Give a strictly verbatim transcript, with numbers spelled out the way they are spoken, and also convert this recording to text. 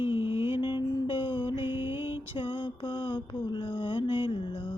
నీ నుండు నీచ పాపులనెల్ల.